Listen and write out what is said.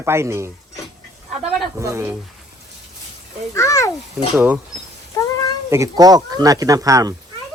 পাইনি। কিন্তু দেখি কক না কিনা ফার্ম।